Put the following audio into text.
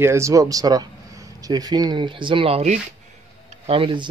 هي اذواق بصراحة. شايفين الحزام العريض عامل إزاي؟